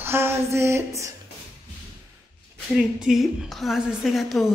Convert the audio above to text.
Closet. Pretty deep closets. They got those.